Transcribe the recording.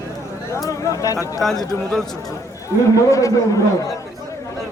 எட்டாஞ்சிட்டு முதல் சுற்று. இதுக்கு முதல் பரிசு.